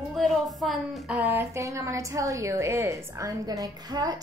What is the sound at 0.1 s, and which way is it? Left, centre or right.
A woman's voice, centre.